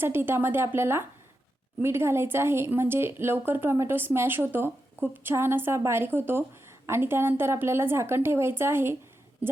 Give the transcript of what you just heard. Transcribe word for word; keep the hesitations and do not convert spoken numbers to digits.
साठी त्यामध्ये आपल्याला मीठ घालायचं आहे, म्हणजे लवकर टोमॅटो स्मॅश होतो, खूप छान असा बारीक होतो. आणि त्यानंतर आपल्याला झाकण ठेवायचं आहे.